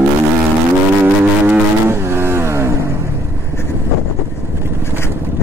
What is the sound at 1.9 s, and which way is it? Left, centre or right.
Vehicle, right.